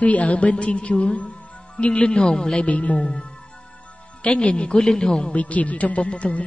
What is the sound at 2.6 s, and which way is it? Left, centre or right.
Speech, left.